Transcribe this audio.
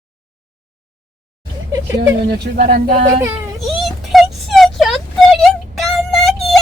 시온이 오늘 출발한다. 이 택시에 곁들인 까마귀야.